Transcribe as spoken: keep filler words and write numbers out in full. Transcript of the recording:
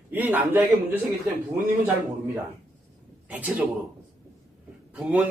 이 남자에게 문제 생길 때는 부모님은 잘 모릅니다. 대체적으로. 부모님.